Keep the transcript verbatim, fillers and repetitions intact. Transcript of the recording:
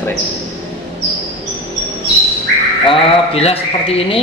Uh, bila seperti ini.